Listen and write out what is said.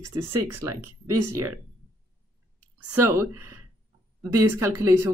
66, like this year. So this calculation